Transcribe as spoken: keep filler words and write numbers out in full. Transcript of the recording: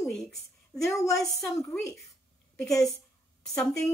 Weeks, there was some grief because something